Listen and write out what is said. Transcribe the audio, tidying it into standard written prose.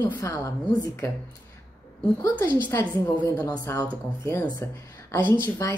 Fala a música, enquanto a gente está desenvolvendo a nossa autoconfiança, a gente vai